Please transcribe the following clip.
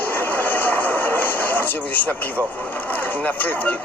Idziemy gdzieś na piwo, na frytki.